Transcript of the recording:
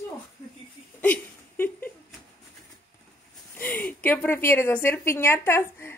¿Qué prefieres, hacer piñatas?